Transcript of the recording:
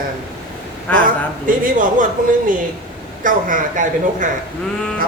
530 ที่พี่บอกงวดพวกนึงนี่95กลายเป็น65 อืม